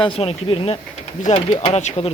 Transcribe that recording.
Sonraki birine güzel bir araç kalır.